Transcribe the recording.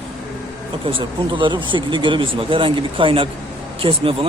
Arkadaşlar puntaları bu şekilde görebilirsiniz. Bak herhangi bir kaynak kesme falan.